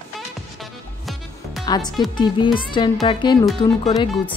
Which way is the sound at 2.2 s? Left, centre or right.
Centre.